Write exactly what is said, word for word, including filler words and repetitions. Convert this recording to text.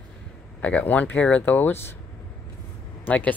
I got one pair of those. Like I